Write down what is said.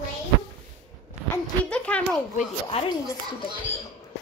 And keep the camera with you. I don't need this stupid.